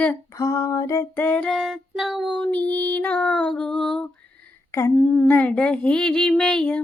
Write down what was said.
Bharat ರತ್ನವು ನೀನಾಗು, Kannada ಹಿರಿಮೆಯ.